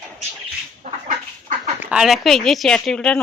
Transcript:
আর দেখো এই যে চেয়ার টেবিলটা।